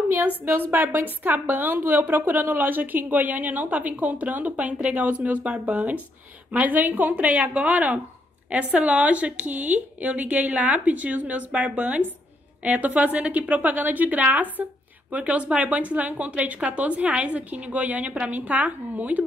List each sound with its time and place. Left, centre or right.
0.1 s a woman's voice: right